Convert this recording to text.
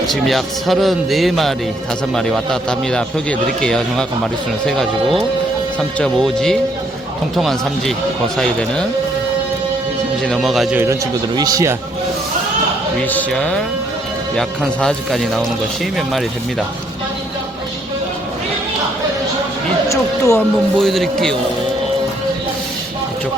지금 약 34마리, 5마리 왔다 갔다 합니다. 표기해 드릴게요. 정확한 마리수는 세가지고 3.5지, 통통한 3지, 그 사이 되는 3지 넘어가죠. 이런 친구들은 위시알 약한 4지까지 나오는 것이 몇 마리 됩니다. 이쪽도 한번 보여드릴게요. 이쪽.